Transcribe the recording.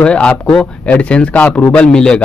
है आपको एडसेंस का अप्रूवल मिलेगा।